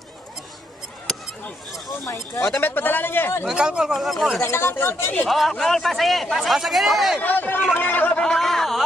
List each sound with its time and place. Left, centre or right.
2.6 s speech: left
3.4 s a man's voice: centre
4.4 s speech: left
5.3 s a man's voice: centre
7.2 s speech: left
7.7 s a sound: left
8.2 s a sound: centre